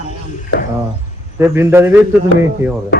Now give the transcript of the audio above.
Te Brinda Devi to tumi hi hore?